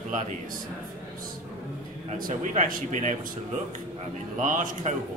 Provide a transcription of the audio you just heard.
Blood eosinophils. And so we've actually been able to look in large cohorts.